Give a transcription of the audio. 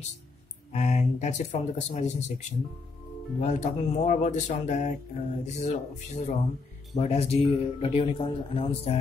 And that's it from the customization section. While talking more about this ROM, that this is an official ROM, but as the Unicorn announced that